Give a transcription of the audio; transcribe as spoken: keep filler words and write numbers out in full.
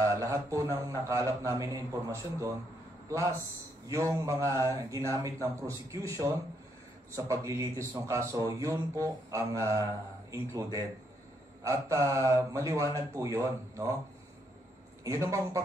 Lahat po ng nakalap namin na impormasyon doon, plus yung mga ginamit ng prosecution sa paglilitis ng kaso, yun po ang ah, included. At ah, maliwanag po yun, no? Yun namang.